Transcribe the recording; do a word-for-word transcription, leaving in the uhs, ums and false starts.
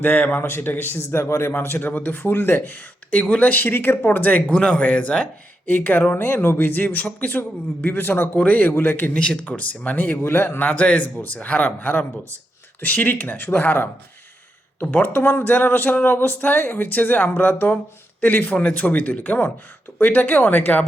দেয়, মানুষ এটাকে সিজদা করে, মানুষ এটার মধ্যে ফুল দেয়, এগুলা শিরিকের পর্যায়ে গুনাহ হয়ে যায়। এই কারণে নবীজি সব কিছু বিবেচনা করে এগুলাকে নিষেধ করছে, মানে এগুলা নাজায়েজ বলছে, হারাম হারাম বলছে। তো শিরিক না, শুধু হারাম। তো বর্তমান জেনারেশনের অবস্থায় হচ্ছে যে আমরা তো টেলিফোনে ছবি তুলি, কেমন? তো ওইটাকে অনেকে আবার।